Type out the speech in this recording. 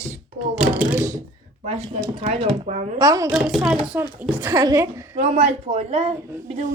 Po varmış. Başka Taylong varmış. Almadığımız sadece son iki tane. Normal Po'yla bir de.